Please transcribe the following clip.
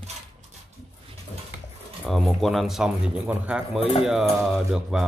Một con ăn xong thì những con khác mới được vào.